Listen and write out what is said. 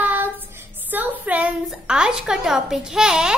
So friends, आज का topic है।